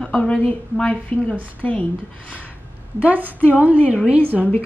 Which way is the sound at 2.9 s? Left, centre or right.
Right.